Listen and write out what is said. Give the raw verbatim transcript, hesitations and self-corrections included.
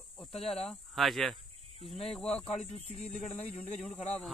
होता जा रहा। हाँ जी। इसमें एक बार काली चूसी की लिगड़ने की झुंड के झुंड खराब हो।